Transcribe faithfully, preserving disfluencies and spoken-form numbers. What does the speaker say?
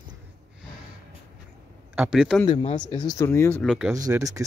Aprietan de más esos tornillos, lo que va a suceder es que